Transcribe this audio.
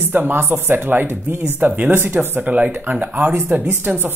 Is the mass of satellite, v is the velocity of satellite, and r is the distance of